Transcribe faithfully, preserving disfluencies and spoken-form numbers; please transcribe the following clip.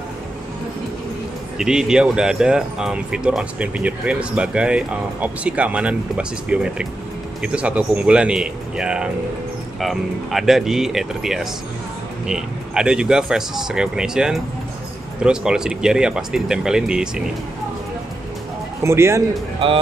Jadi dia udah ada um, fitur on-screen fingerprint sebagai um, opsi keamanan berbasis biometrik. Itu satu keunggulan nih yang um, ada di A tiga puluh S. Nih, ada juga face recognition. Terus kalau sidik jari ya pasti ditempelin di sini. Kemudian.